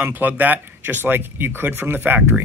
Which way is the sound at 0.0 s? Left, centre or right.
Right.